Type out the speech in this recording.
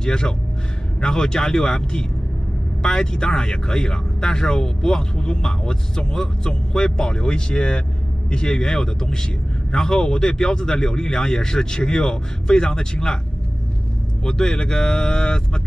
接受，然后加6MT、8AT 当然也可以了，但是我不忘初衷嘛，我总会保留一些原有的东西。然后我对标致的扭力梁也是情有非常的青睐，我对那个什么。